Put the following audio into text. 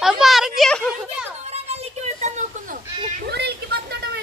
പറഞ്ഞു. 100-ാം കല്ലിക്ക് വീഴ്ത്താൻ നോക്കുന്നു. 100-ലേക്ക് 10 വട്ടം.